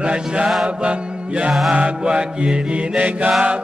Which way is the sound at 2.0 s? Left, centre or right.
Right.